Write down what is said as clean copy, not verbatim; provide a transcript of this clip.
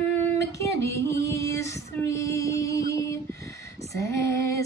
McGinnies three. Says.